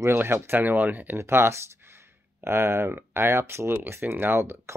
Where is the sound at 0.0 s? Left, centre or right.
Right.